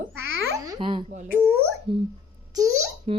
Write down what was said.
1, 2, 3।